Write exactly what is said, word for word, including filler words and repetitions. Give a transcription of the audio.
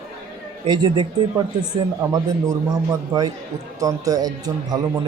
এই যে দেখতেই পারতেছেন, আমাদের নূর মোহাম্মদ ভাই অত্যন্ত একজন ভালো মনের।